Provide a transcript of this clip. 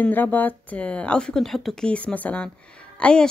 انربط، أو فيكم تحطوا كيس مثلا، اي.